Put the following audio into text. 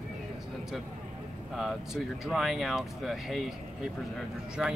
So you're drying out the hay, or you're drying